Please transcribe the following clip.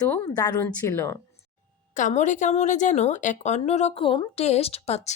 দারুণ ছিল। কামড়ে কামড়ে যেন এক অন্যরকম টেস্ট পাচ্ছি।